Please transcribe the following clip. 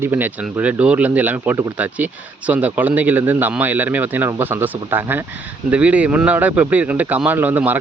Ready பண்ணியாச்சு நண்பர்களே. டோர்லேருந்து எல்லாமே போட்டு கொடுத்தாச்சு. ஸோ அந்த குழந்தைகள்லேருந்து இந்த அம்மா எல்லாருமே பார்த்தீங்கன்னா ரொம்ப சந்தோஷப்பட்டாங்க. இந்த வீடு முன்னோட இப்போ எப்படி இருக்குன்ட்டு கமாண்டில் வந்து.